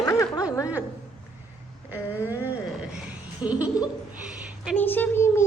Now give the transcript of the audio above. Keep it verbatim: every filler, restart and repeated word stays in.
มากอร่อยมาก เออ อันนี้ชื่อพี่มี